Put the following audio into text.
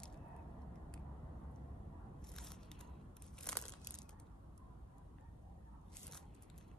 (no speech)